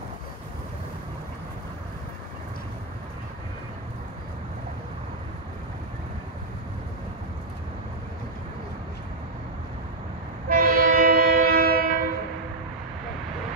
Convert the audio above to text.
(no speech)